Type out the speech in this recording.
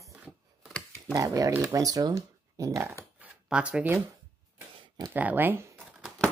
That we already went through in the box review. That way.